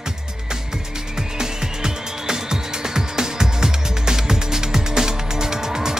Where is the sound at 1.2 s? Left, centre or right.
Centre.